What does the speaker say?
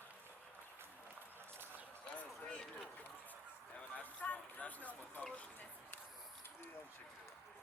Evo, našli smo komšije.